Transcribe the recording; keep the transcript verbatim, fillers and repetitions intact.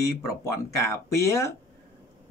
ប្រព័ន្ធការពារ។